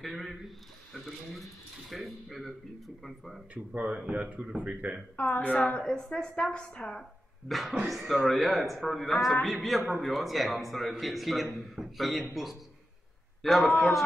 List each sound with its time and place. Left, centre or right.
0.0 s a man's voice: centre
3.5 s a man's voice: right
5.1 s a woman's voice: left
5.9 s speech: centre
7.4 s a man's voice: centre
13.4 s a man's voice: centre